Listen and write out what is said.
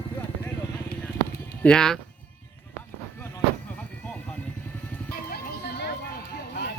หยัง